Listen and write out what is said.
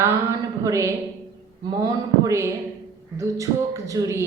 প্রাণ ভরে, মন ভরে, দুচোখ জুড়িয়ে।